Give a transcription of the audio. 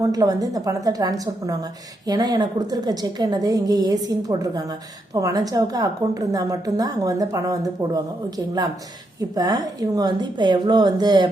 அக்கௌண்ட்டில் வந்து இந்த பணத்தை ட்ரான்ஸ்ஃபர் பண்ணுவாங்க. ஏன்னா எனக்கு கொடுத்துருக்க செக் என்னது, இங்கே ஏசின்னு போட்டிருக்காங்க. இப்போ வனஜாவுக்கு அக்கௌண்ட் இருந்தால் மட்டும்தான் அங்கே வந்து பணம் வந்து போடுவாங்க. ஓகேங்களா? இப்போ இவங்க வந்து இப்போ எவ்வளோ வந்து